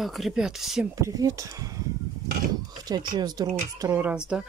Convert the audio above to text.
Так, ребят, всем привет. Хотя, что я здороваюсь второй раз, да?